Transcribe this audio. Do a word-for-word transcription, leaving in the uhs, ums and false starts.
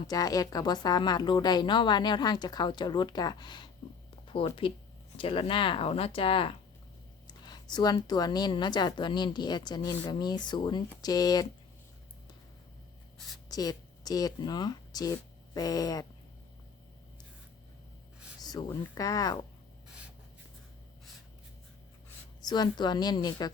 จ้าแอดก็บ่สามารถรู้ได้เนาะว่าแนวทางจะเข้าจะหลุดกะ โปรดพิจารณาเอาเนาะจ้า ส่วนตัวเน้นเนาะจ้าตัวเน้นที่แอดจะเน้นก็มีศูนย์เจ็ด เจ็ดเจ็ดเนาะเจ็ดแปด ศูนย์เก้า ส่วนตัวเน้นนี่ก็